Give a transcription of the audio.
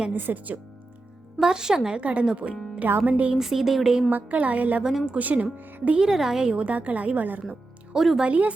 അനുസരിച്ചു. വർഷങ്ങൾ കടന്നുപോയി. രാമന്റെയും സീതയുടെയും മക്കളായ ലവനും കുശനും ധീരരായ യോദ്ധാക്കളായി വളർന്നു. ഒരു വലിയ